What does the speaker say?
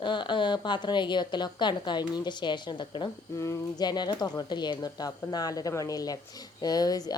പാത്രം കഴുകി വെക്കലൊക്കെയാണ് കഴിഞ്ഞതിന്റെ ശേഷം ഇതൊക്കെ ജനല തുറന്നിട്ടില്ലായിരുന്നു കേട്ടോ. അപ്പം 4:30 മണിയല്ലേ.